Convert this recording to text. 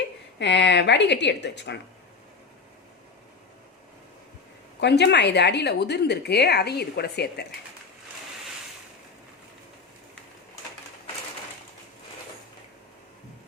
வடிகட்டி எடுத்து வச்சுக்கணும். கொஞ்சமாக இது அடியில் உதிர்ந்துருக்கு, அதையும் இது கூட சேர்த்துறேன்.